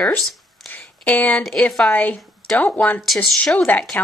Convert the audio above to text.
And if I don't want to show that